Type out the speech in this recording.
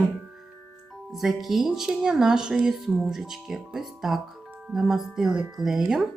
Закінчення нашої смужечки. Ось так. Намастили клеєм.